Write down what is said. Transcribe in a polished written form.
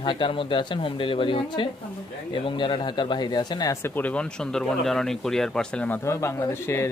ঢাকার মধ্যে আছেন হোম ডেলিভারি হচ্ছে, এবং যারা ঢাকার বাইরে আছেন এসএ পরিবহন, সুন্দরবন, জননী কুরিয়ার পার্সেলের মাধ্যমে বাংলাদেশের।